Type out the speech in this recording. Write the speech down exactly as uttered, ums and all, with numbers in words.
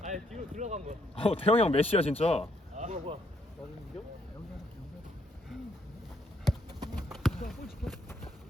아니, 뒤로 들어간 거야. 어, 태영이 형 메시야 진짜. 뭐야 뭐야. 나좀 이겨?